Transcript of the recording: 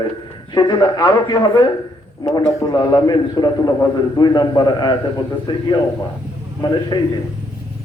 সেদিন আরো কি হবে? মহান রব্বুল আলামিন সূরাতুল হজের 2 নম্বর আয়াতে বলতেছে ইয়াউমা, মানে সেই দিন।